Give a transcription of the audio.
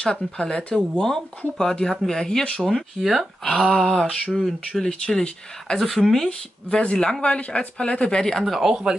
Schattenpalette Warm Cooper, die hatten wir ja hier schon. Hier. Ah, schön, chillig, chillig. Also für mich wäre sie langweilig als Palette, wäre die andere auch, weil